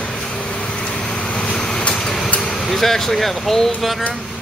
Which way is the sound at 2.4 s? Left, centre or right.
Centre.